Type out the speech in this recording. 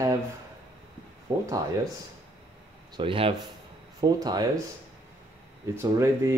Have four tires. So you have four tires. It's already.